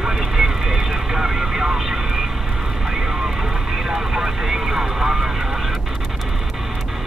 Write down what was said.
West Indies and Caribbean Sea. I am 49 fighting 140.